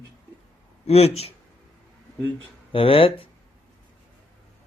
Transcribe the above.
3. 3. Evet.